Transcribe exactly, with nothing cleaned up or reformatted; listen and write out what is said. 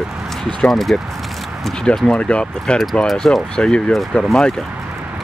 She's trying to get, and she doesn't want to go up the paddock by herself, so you've just got to make her.